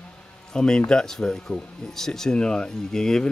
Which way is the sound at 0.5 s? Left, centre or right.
Centre.